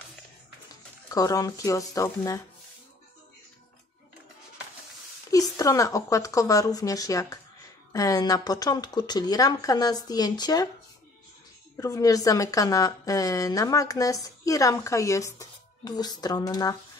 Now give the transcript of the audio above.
Koronki ozdobne. I strona okładkowa również jak na początku, czyli ramka na zdjęcie, również zamykana na magnes i ramka jest dwustronna.